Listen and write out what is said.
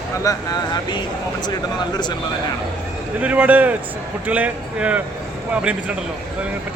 നല്ല happy moments കിട്ടുന്ന നല്ലൊരു സിനിമ തന്നെയാണ്. ഇതിലൊരുപാട് കുട്ടികളെ അഭിനയിപ്പിച്ചിട്ടുണ്ടല്ലോ, അതിനെ പറ്റി.